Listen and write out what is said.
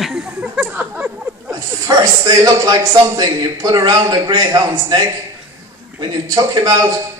At first they looked like something you put around a greyhound's neck when you took him out.